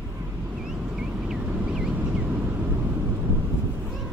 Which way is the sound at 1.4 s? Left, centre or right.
Right.